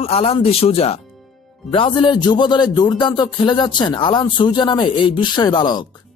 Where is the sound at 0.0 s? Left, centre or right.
Left.